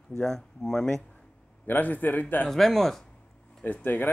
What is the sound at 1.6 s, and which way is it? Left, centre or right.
Speech, left.